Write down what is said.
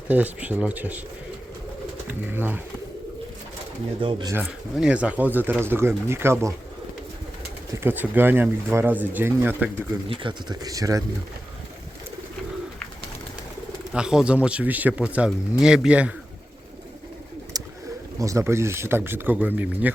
Też przelociarz. No, niedobrze. No nie zachodzę teraz do gołębnika, bo tylko co ganiam ich dwa razy dziennie, a tak do gołębnika to tak średnio. A chodzą oczywiście po całym niebie. Można powiedzieć, że się tak brzydko gołębiami nie